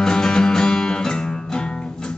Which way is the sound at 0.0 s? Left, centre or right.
Centre.